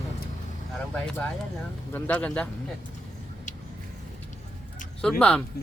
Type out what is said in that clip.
Parang bahay-bahayan, ha? Ganda, ganda. Solve, ma'am.